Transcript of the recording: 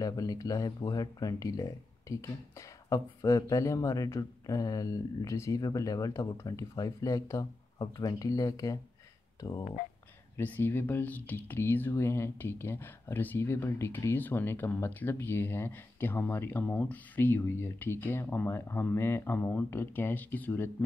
Level निकला है वो है 20 लाख, ठीक है। अब पहले हमारे जो रिसीवेबल लेवल था वो 25 लाख था, अब 20 लाख है, तो रिसीवेबल्स डिक्रीज़ हुए हैं, ठीक है। रिसीवेबल डिक्रीज़ होने का मतलब ये है कि हमारी अमाउंट फ्री हुई है, ठीक है। हमें अमाउंट कैश की सूरत में।